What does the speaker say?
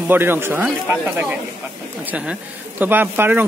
বডির অংশ। হ্যাঁ, আচ্ছা, হ্যাঁ, তো পাড়ের অংশ।